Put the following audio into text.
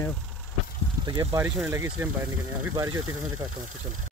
तो ये बारिश होने लगी इसलिए हम बाहर निकले हैं। अभी बारिश होती है फिर मैं दिखाता हूँ आपको। चलो।